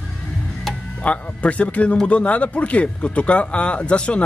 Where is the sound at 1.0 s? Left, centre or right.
Left.